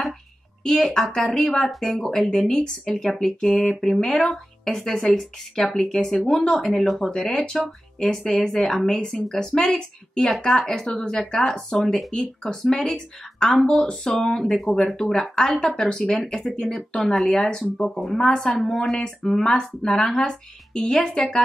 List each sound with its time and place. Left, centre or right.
0.7 s speech: centre
2.5 s speech: centre
5.9 s speech: left
6.2 s speech: centre
13.6 s speech: centre
14.0 s speech: centre